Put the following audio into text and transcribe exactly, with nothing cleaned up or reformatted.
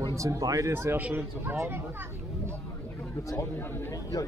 Und sind beide sehr schön zu fahren.